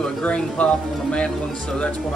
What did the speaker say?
A grain pop on the mandolin, so that's what